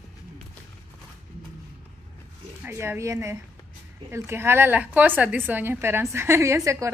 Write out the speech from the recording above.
Allá viene el que jala las cosas, dice doña Esperanza. Bien se